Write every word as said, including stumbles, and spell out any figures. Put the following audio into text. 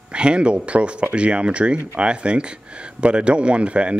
handle profile geometry, I think, but I don't want to patent.